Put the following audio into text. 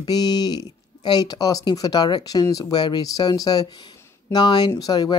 B. 8, asking for directions, where is so-and-so? 9, sorry, where